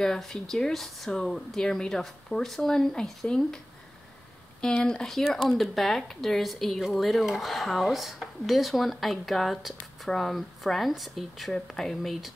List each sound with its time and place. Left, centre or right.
0.0 s a woman's voice: centre
4.6 s a woman's voice: centre